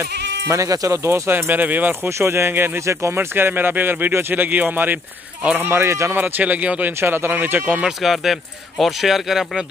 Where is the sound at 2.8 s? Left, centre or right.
Right.